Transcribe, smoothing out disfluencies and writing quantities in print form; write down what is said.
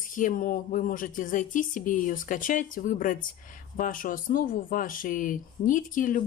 Схему вы можете зайти себе ее скачать, выбрать вашу основу, ваши нитки.